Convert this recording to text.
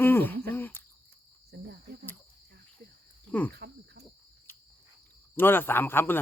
สัญญา หน่วยละสามคำพุ้นนะ